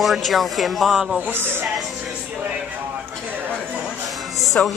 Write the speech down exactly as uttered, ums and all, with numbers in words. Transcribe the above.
More junk in bottles. So.